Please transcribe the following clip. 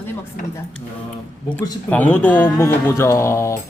먹습니다. 먹고 싶은 광어도 먹어보자.